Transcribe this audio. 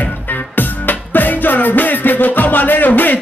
သိန်းကျော်တော့ဝင့်တင်ကိုကောင်းပါလေတဲ့ဝင့်။